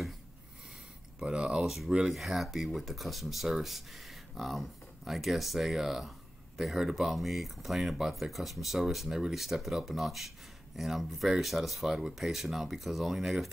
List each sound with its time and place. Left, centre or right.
1.2 s speech: centre
1.6 s speech: centre